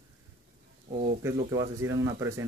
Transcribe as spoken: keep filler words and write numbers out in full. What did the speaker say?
O qué es lo que vas a decir en una presentación.